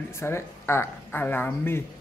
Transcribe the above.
Ça allait alarmer.